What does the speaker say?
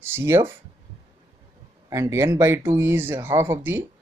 CF, and n by 2 is half of the